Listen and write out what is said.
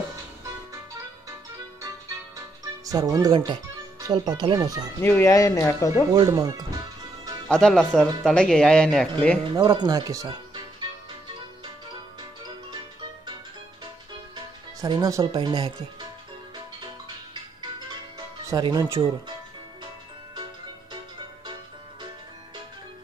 Sir 1 ಗಂಟೆ. ಸ್ವಲ್ಪ ತಲೆನೋವು ಸರ್. ನೀವು ಯಾವ ಎಣ್ಣೆ ಹಾಕೋದು? Old monk. ಅದಲ್ಲ ಸರ್, ತಲೆಗೆ ಯಾವ ಎಣ್ಣೆ ಹಾಕಲಿ? ನವರತ್ನ ಹಾಕಿ ಸರ್. ಸರ್ ಇನ್ನೊಂದು ಸ್ವಲ್ಪ ಎಣ್ಣೆ ಹಾಕಿ ಸರ್, ಇನ್ನೊಂದು ಚೂರು.